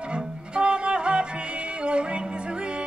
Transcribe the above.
Am I happy or in misery?